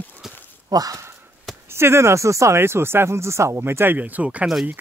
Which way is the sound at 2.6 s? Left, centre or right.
Right.